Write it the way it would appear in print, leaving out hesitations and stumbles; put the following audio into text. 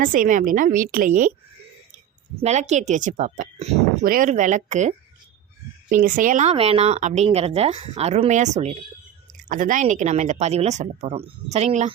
என்ன செய்வேன் அப்படின்னா, வீட்டிலையே விளக்கேற்றி வச்சு பார்ப்பேன். ஒரே ஒரு விளக்கு நீங்கள் செய்யலாம் வேணாம் அப்படிங்கிறத அருமையாக சொல்லிடும். அதை தான் இன்றைக்கி நம்ம இந்த பதிவில் சொல்ல போகிறோம். சரிங்களா?